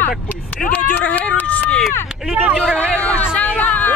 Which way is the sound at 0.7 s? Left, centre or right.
Left.